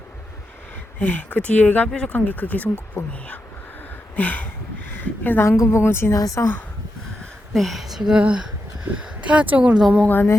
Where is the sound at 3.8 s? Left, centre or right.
Left.